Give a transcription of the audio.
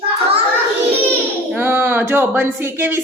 હા, જો બંસી કેવી.